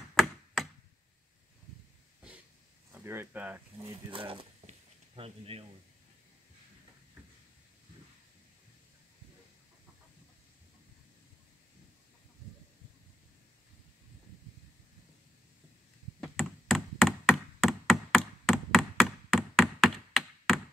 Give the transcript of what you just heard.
I'll be right back. I need to do that. Pound the nail in.